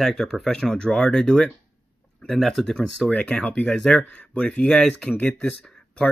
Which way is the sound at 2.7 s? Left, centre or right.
Centre.